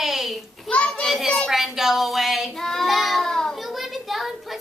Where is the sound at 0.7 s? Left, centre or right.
Left.